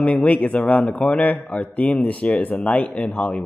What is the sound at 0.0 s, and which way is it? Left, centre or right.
A man's voice, left.